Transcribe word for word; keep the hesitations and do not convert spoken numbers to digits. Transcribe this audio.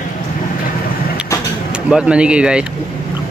बहुत मज़े की गाइस।